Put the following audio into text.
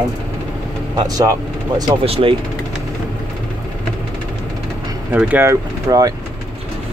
That's up. Well, it's obviously, there we go, right.